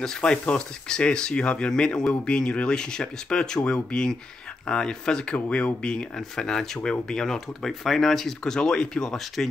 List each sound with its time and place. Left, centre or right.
0.0 s speech: centre